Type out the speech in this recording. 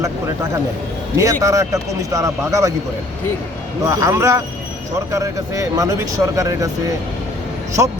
লাখ করে টাকা নেয়, নিয়ে তারা একটা কমিশন তারা ভাগাভাগি করে। তো আমরা সরকারের কাছে, মানবিক সরকারের কাছে সব।